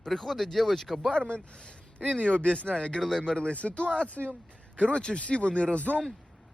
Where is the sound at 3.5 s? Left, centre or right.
Left.